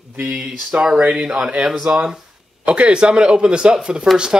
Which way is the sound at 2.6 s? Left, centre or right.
Right.